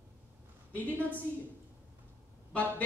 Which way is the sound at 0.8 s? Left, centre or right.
Left.